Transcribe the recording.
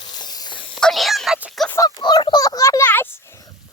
Блін, вона тільки що порухалась.